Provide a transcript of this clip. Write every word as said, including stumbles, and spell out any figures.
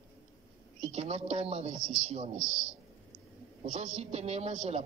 Y que no toma decisiones. Nosotros sí tenemos el